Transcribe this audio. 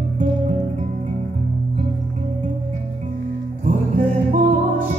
Твоите.